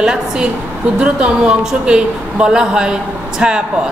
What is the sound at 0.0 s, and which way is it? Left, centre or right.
A woman's voice, centre.